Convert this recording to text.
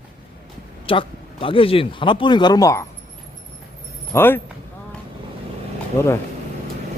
짝 따개진 하나뿐인 가르마. 어이? 그래.